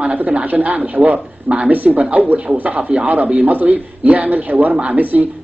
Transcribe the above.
على فكرة عشان اعمل حوار مع ميسي، وكان أول صحفي عربي مصري يعمل حوار مع ميسي.